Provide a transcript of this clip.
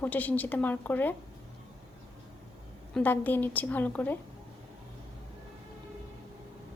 25 ইঞ্চিতে মার্ক করে দাগ দিয়ে নিচ্ছি ভালো করে।